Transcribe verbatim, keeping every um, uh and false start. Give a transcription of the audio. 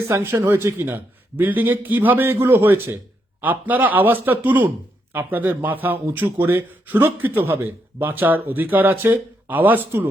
Sanction হয়েছে কিনা, বিল্ডিংয়ে কিভাবে এগুলো হয়েছে। আপনারা আওয়াজটা তুলুন। আপনাদের মাথা উঁচু করে সুরক্ষিতভাবে বাঁচার অধিকার আছে, আওয়াজ তুলুন।